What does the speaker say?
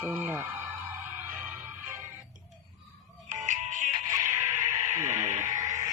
Indak.